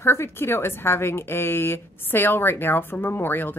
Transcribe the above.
Perfect Keto is having a sale right now for Memorial Day.